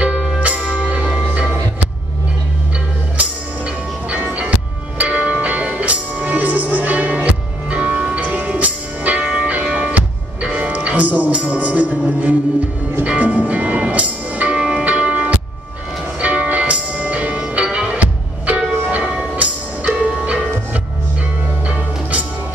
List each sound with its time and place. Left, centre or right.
0.0 s music: right
3.2 s music: right
14.6 s music: centre
14.9 s music: right
17.4 s music: centre
21.6 s music: right